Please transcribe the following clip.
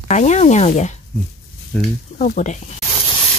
ขายาวๆ จ้ะ เอาบ่ได้